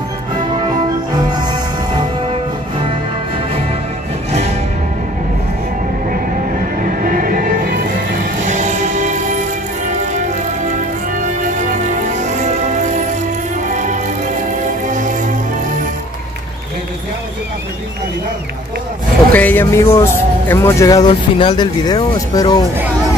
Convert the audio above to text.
Les deseamos una feliz Navidad a todas. Ok, amigos, hemos llegado al final del video. Espero